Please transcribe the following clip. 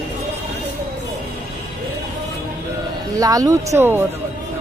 লালু চোর।